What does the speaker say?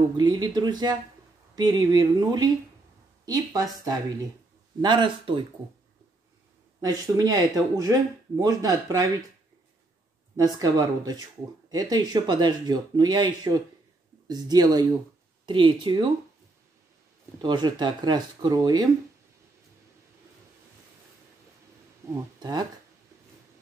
Округлили, друзья, перевернули и поставили на расстойку. Значит, у меня это уже можно отправить на сковородочку. Это еще подождет. Но я еще сделаю третью. Тоже так раскроем. Вот так.